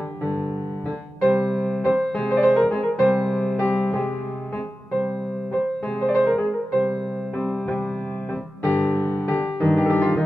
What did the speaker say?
(no speech)